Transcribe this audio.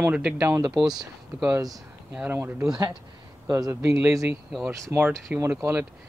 I want to dig down the post because I don't want to do that because of being lazy or smart, if you want to call it.